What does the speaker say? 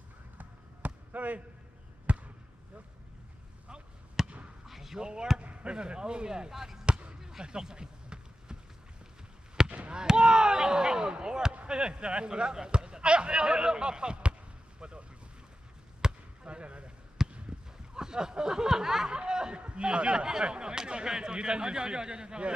Sorry. Over. 哇！ Over. 哎哎，再来！哎呀哎呀，好好。我走。来点来点。你就你。